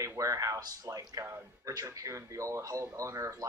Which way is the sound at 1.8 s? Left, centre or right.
Right.